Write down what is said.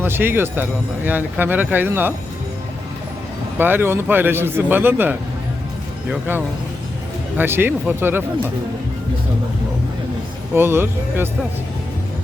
Şeyi göster bana. Yani kamera kaydını al. Bari onu paylaşırsın bana da. Yok ama. Ha şey mi, fotoğrafı mı? İnsanlar ya neyse. Olur. Göster.